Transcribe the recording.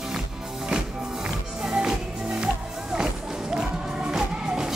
Je te le dis, ne fais pas, je pense à toi.